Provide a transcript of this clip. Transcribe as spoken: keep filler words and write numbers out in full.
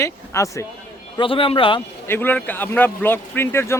আছে। প্রথমে আমরা এগুলোর আমরা ব্লক প্রিন্টের জন্য।